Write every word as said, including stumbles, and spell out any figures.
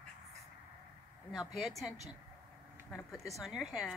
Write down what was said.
Now pay attention. I'm gonna put this on your head.